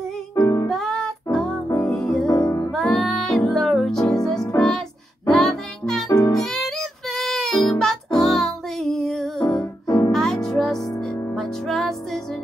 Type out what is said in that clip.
But only you, my Lord Jesus Christ. Nothing and anything but only you. I trust, my trust is in.